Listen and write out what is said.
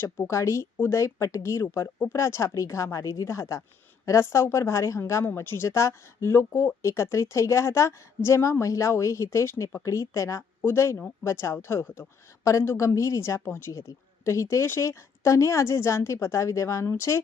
ચપ્પુ કાઢી ઉદય પટગીર ઉપર ઉપરા છાપરી ઘા મારી દીધા હતા. રસ્તા ઉપર ભારે હંગામો મચી જતા લોકો એકત્રિત થઈ ગયા હતા, જેમાં મહિલાઓએ હિતેશને પકડી તેના ઉદયનો બચાવ થયો હતો, પરંતુ ગંભીર ઈજા પહોંચી હતી. તો હિતેશે તને આજે જાનથી પતાવી દેવાનું છે.